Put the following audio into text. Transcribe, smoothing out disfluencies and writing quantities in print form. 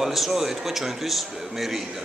რომ ეთქვა ჩვენთვის მერიიდან.